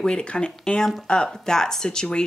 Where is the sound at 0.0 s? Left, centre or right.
Left.